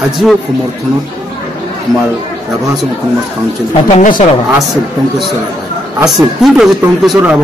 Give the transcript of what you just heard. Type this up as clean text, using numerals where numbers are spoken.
আজিও সমৰ্থনত আমাৰ Rabha Hasong autonomous council আছিল, টংকেশ্বৰ ৰাভা আছিল, কিন্তু আজি টংকেশ্বৰ ৰাভা।